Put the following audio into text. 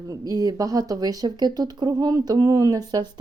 І багато вишивки тут кругом, тому не все.